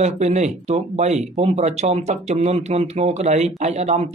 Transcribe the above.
សពីនេះ ទោះបីពុំប្រឈមទឹកជំនន់ធ្ងន់ធ្ងរក្តី ឯកឧត្តម។